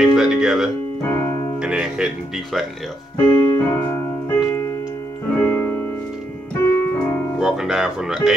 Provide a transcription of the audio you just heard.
A flat together, and then hitting D flat and F. Walking down from the A